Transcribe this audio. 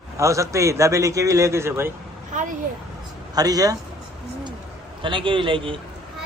આવો શક્તિ, દાબેલી કેવી લાગી છે ભાઈ? સારી છે. સારી છે? તને કેવી લાગી?